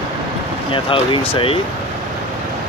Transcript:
Nhà thờ Huyền Sĩ.